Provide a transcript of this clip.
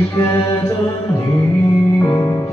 가더니.